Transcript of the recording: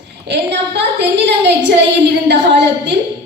என் அப்பா தென்னிலங்கை சிறையில் இருந்த காலத்தில்.